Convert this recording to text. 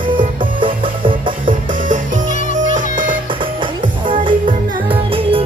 Nggak bisa.